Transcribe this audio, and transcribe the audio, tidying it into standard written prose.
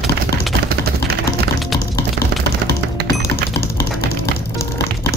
(no speech)